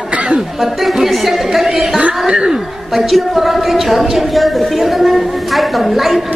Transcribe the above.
ប្រទេសគេសេដ្ឋកិច្ចគេដើរ ប្រជាពលរដ្ឋគេច្រើនជាងយើងទៅទៀតណា ហើយតម្លៃ។